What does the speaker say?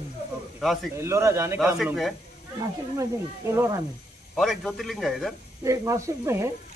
नासिक। एलोरा जाने का हम लोग। नासिक में। नासिक में नहीं, एलोरा में। और एक ज्योतिर्लिंग है इधर। एक नासिक में है।